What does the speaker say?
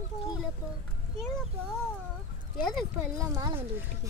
கீழே போ, கீழே போ. எதுக்கு இப்போ எல்லாம் மேலே வந்து விட்டுக்கிட்டு?